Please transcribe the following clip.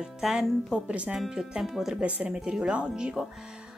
Tempo, per esempio, il tempo potrebbe essere meteorologico.